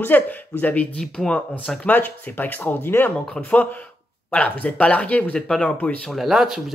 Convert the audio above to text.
Vous êtes. Vous avez 10 points en 5 matchs, c'est pas extraordinaire, mais encore une fois, voilà, vous n'êtes pas largué, vous n'êtes pas dans la position de la Lazio, vous